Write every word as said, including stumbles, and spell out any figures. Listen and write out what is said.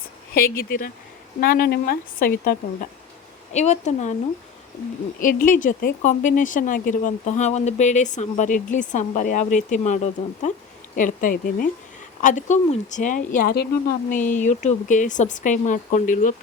ಹೇಗಿದ್ದೀರಾ? ನಾನು ನಿಮ್ಮ ಸವಿತಾ ಗೌಡ. ಇವತ್ತು ನಾನು ಇಡ್ಲಿ ಜೊತೆ ಕಾಂಬಿನೇಷನ್ ಆಗಿರುವಂತಹ ಒಂದು ಬೇಳೆ ಸಾಂಬಾರು, ಇಡ್ಲಿ ಸಾಂಬಾರು ಯಾವ ರೀತಿ ಮಾಡೋದು ಅಂತ ಹೇಳ್ತಾ ಇದ್ದೀನಿ. ಅದಕ್ಕೂ ಮುಂಚೆ ಯಾರೇನೂ ನಾನು ಈ ಯೂಟ್ಯೂಬ್ಗೆ ಸಬ್ಸ್ಕ್ರೈಬ್ ಮಾಡ್ಕೊಂಡಿಲ್ವೋ.